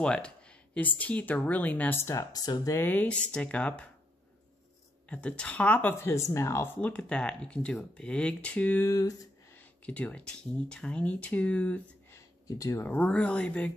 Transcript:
What? His teeth are really messed up, so they stick up at the top of his mouth. Look at that. You can do a big tooth. You could do a teeny tiny tooth. You could do a really big